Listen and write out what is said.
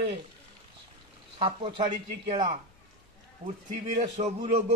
ସାପ ଛାଡ଼ିଛି କେଳା। ପୃଥିବୀରେ ସବୁ ରୋଗ।